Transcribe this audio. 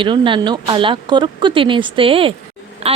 నన్ను అలా కొరుక్కు తినేస్తే.